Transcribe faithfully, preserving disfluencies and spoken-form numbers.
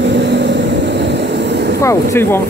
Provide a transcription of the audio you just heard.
Well, two one.